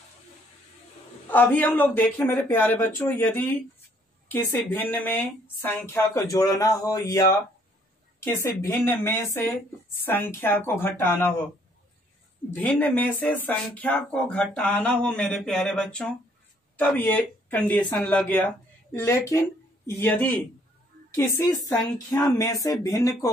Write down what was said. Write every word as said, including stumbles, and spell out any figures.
अभी हम लोग देखें मेरे प्यारे बच्चों, यदि किसी भिन्न में संख्या को जोड़ना हो या किसी भिन्न में से संख्या को घटाना हो, भिन्न में से संख्या को घटाना हो मेरे प्यारे बच्चों, तब ये कंडीशन लग गया। लेकिन यदि किसी संख्या में से भिन्न को